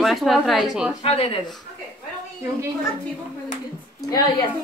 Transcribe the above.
Mais pra trás, gente. Ah, 네. Yeah, yes.